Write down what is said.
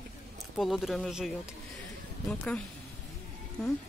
В полудреме жует. Ну-ка.